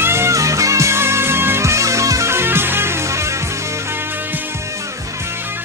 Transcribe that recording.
(no speech)